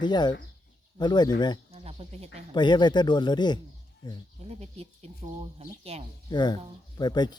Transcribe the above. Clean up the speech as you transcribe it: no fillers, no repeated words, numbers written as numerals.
ทยาพารวยนี่แหม นั่นล่ะเพิ่นไปเฮ็ดไป ไปเฮ็ดไว้แต่โดนแล้วดิ เออ เพิ่นเลยไปติดเป็นตัวให้มันแจ้ง เออ ไป